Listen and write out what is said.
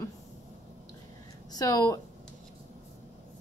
So.